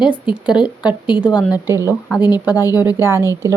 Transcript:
Sticker cut ചെയ്ത് വന്നിട്ടേ ഉള്ളൂ. അതിനിപ്പോൾ ഈ ഒരു ഗ്രാനൈറ്റിൽ.